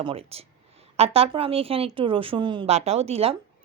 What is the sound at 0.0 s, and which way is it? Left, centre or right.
A woman's voice, centre.